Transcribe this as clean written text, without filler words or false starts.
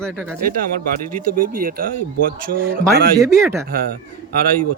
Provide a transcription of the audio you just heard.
এটা কাছে? এটা আমার বাড়িরই তো বেবি, এটা এই বছর আড়াই। বাড়ির বেবি এটা? হ্যাঁ, 2.5 বছর।